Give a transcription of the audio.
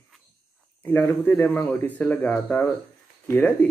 ඊළඟට පුතේ දැන් මම ඔය ඉස්සෙල්ලා ගාථාව කියලා ඇති.